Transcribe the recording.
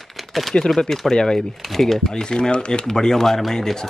25 रुपये पीस पड़ जाएगा ये भी, ठीक है। और इसी में एक बढ़िया वायर में ये देख सकते।